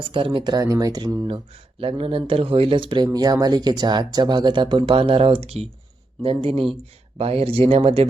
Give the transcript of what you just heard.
नमस्कार मित्र आणि मैत्रिणींनो, लग्नानंतर होईलच प्रेम या मालिकेच्या आजच्या भागात आपण पाहणार आहोत की नंदिनी बाहेर जिन्यामध्ये.